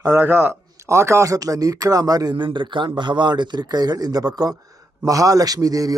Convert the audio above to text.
அழகாக ஆகாசத்தில் நிற்கிற மாதிரி நின்றுருக்கான். பகவானுடைய திருக்கைகள் இந்த பக்கம் மகாலட்சுமி தேவி.